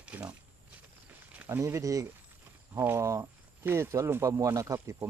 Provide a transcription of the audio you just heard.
พี่น้อง อันนี้วิธี ห่อที่สวนลุงประมวลนะครับ ที่ผม